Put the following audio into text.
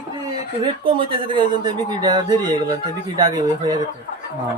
একটু রেট কম হইতেছে দেখে এই জন্য বিক্রিটা দেরি হয়ে গেল, বিক্রিটা আগে হয়ে গেছে।